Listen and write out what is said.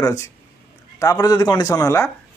ଅଛି। ତାପରେ ଯଦି କଣ୍ଡିସନ୍ ହେଲା।